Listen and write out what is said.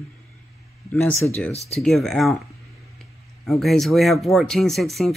Messages to give out. Okay, so we have 14, 16,